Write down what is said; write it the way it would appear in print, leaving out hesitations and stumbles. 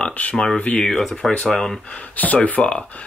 My review of the Procyon so far.